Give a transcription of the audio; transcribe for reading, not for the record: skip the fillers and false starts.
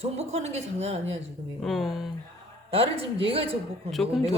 정복하는 게 장난 아니야 지금 얘가. 어. 나를 지금 얘가 정복한다고. 조금 내가.